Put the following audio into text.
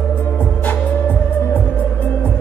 (no speech)